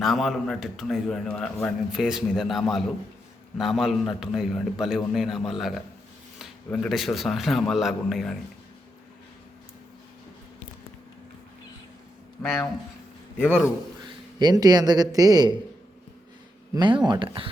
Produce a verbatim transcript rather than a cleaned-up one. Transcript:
నామాలు ఉన్నట్టు ఎట్టున్నాయి చూడండి. వాని ఫేస్ మీద నామాలు నామాలు ఉన్నట్టున్నాయి చూడండి. భలే ఉన్నాయి నామాల్లాగా, వెంకటేశ్వర స్వామి నామాల్లాగా ఉన్నాయి. కానీ మేము ఎవరు ఏంటి అందగత్తి మేము అట.